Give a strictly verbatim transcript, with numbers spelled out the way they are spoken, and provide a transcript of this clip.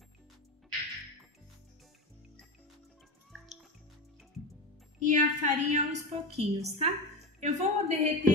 E a farinha aos pouquinhos, tá? Eu vou derreter.